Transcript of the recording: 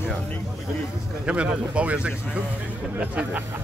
Ja. Ich habe ja noch so Baujahr 56 von Mercedes.